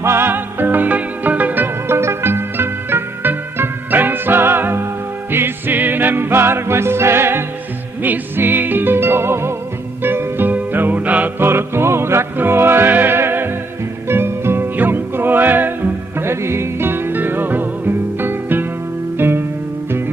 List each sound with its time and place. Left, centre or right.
0.0 s music: right